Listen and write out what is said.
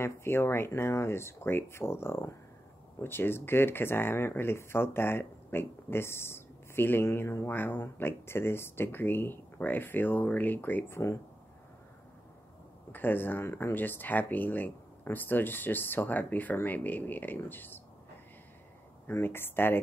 I feel right now is grateful though, which is good because I haven't really felt that, like this feeling in a while, like to this degree where I feel really grateful. Because I'm just happy, like I'm still just so happy for my baby. I'm ecstatic.